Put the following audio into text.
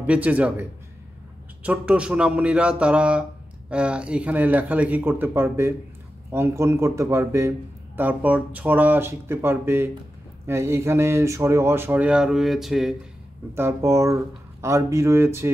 বেঁচে যাবে। ছোট্ট সোনামণিরা তারা এখানে লেখালেখি করতে পারবে, অঙ্কন করতে পারবে, তারপর ছড়া শিখতে পারবে। এইখানে স্বরে অ স্বরে আ রয়েছে, তারপর আরবি রয়েছে।